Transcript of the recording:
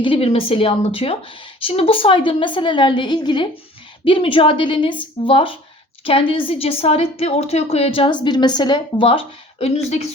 İlgili bir meseleyi anlatıyor. Şimdi bu saydığım meselelerle ilgili bir mücadeleniz var. Kendinizi cesaretle ortaya koyacağınız bir mesele var. Önünüzdeki